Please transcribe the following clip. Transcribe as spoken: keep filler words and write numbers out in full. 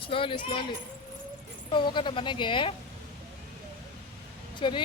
Slowly slowly ಹೋಗೋಣ ಮನೆಗೆ. ಸರಿ.